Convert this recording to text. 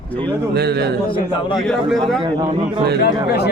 లేదు లేదు. ఈ క్రాప్ లేదుగా? లేదు.